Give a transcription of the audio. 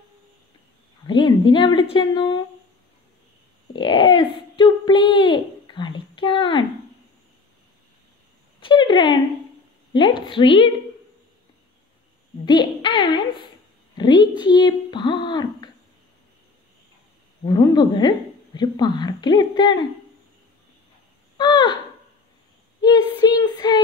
അവരെന്തിനാ അവിടെ ചെന്നു? Yes, to play, കളിക്കാൻ. Children, let's read. The ants reach a park. ഉറുമ്പുകൾ ഒരു പാർക്കിലെത്താണ്. Ah, a swing.